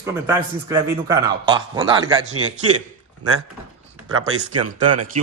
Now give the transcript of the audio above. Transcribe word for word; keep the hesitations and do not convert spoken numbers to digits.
Comentário, se inscreve aí no canal. Ó, vamos dar uma ligadinha aqui, né? Pra, pra esquentando aqui.